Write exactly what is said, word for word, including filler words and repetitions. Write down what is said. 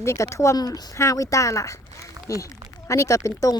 นี่ก็ท่วมห้างวิต้าละ นี่ อันนี้ก็เป็นตรง